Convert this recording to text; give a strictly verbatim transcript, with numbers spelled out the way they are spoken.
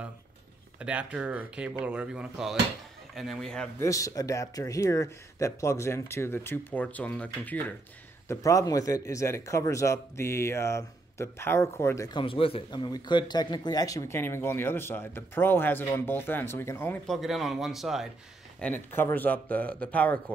Adapter or cable or whatever you want to call it. And then we have this adapter here that plugs into the two ports on the computer. The problem with it is that it covers up the, uh, the power cord that comes with it. I mean, we could technically, actually we can't even go on the other side. The Pro has it on both ends, so we can only plug it in on one side, and it covers up the, the power cord.